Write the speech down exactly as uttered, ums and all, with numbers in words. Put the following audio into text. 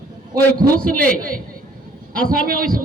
ওই ঘুষ লে আসামে ওই।